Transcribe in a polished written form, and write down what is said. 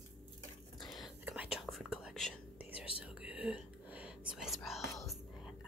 Look at my junk food collection. These are so good. Swiss rolls.